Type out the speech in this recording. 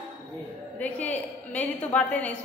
देखिए, मेरी तो बातें नहीं।